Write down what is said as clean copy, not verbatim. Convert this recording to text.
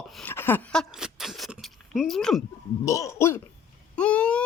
อุ้ย